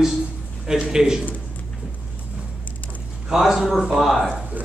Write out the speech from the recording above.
Education. Cause number 5, the